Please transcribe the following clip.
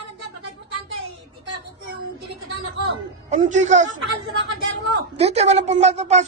Basta importante, ikakot ko yung dinikasan ako. Anong Gcash? Pakal sa mga kaldero mo. Dito, walang pumapasok.